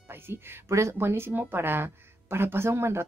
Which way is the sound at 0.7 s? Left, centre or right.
Right.